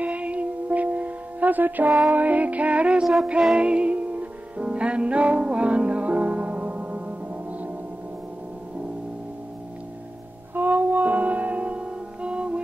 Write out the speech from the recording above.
As a joy carries a pain, and no one knows. A while.